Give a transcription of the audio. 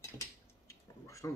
Baştan.